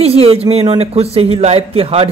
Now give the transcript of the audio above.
इसी एज में इन्होंने खुद से ही लाइफ के हार्ड।